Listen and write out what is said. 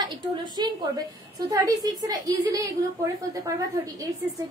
একটু হলেও শ্রিঙ্ক করবে। সো 36 এরা ইজিলি এগুলো পরে ফেলতে পারবা। 38 সাইজটা।